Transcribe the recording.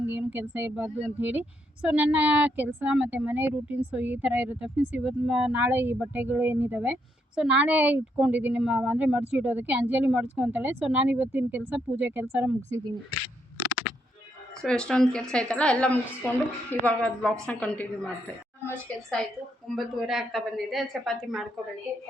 ಏನು ಕೆಲಸ ಇರಬಾರ್ದು ಅಂತ ಹೇಳಿ. ಸೊ ನನ್ನ ಕೆಲಸ ಮತ್ತು ಮನೆ ರೂಟೀನ್ ಸೊ ಈ ಥರ ಇರುತ್ತೆ ಫ್ರೆಂಡ್ಸ್. ಇವತ್ತು ನಾಳೆ ಈ ಬಟ್ಟೆಗಳು ಏನಿದ್ದಾವೆ, ಸೊ ನಾಳೆ ಇಟ್ಕೊಂಡಿದ್ದೀನಿ, ಅಂದರೆ ಮಡಚಿ ಇಡೋದಕ್ಕೆ. ಅಂಜಲಿ ಮಡ್ಚ್ಕೊತಾಳೆ. ಸೊ ನಾನು ಇವತ್ತಿನ ಕೆಲಸ, ಪೂಜೆ ಕೆಲಸನ ಮುಗಿಸಿದ್ದೀನಿ. ಸೊ ಎಷ್ಟೊಂದು ಕೆಲಸ ಆಯ್ತಲ್ಲ, ಎಲ್ಲ ಮುಗಿಸ್ಕೊಂಡು ಇವಾಗ ಬ್ಲಾಗ್ಸ್ನ ಕಂಟಿನ್ಯೂ ಮಾಡ್ತೆ. ಆಲ್ಮೋಸ್ಟ್ ಕೆಲಸ ಆಯಿತು, 9:30 ಆಗ್ತಾ ಬಂದಿದೆ. ಚಪಾತಿ ಮಾಡ್ಕೋಬೇಕು.